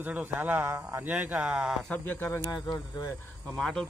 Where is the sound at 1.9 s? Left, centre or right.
Left.